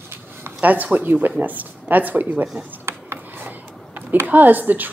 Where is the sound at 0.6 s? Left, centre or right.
Right.